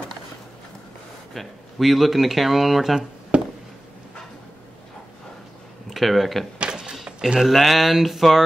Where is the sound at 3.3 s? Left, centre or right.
Right.